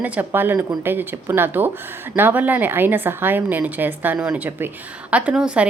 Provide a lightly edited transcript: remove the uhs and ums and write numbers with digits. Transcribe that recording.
చెప్పాలనుకుంటే చెప్పు నాతో, నా వల్ల అయిన సహాయం నేను చేస్తాను అని చెప్పి. అతను సరే.